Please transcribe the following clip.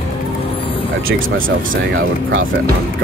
I jinxed myself saying I would profit on